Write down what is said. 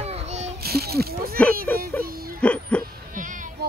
鸡，不是一只鸡。